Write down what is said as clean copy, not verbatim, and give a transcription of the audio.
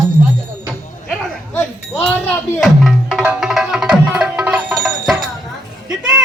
ஏறாத. ஏய், போடுறா அப்படியே. சித்தி.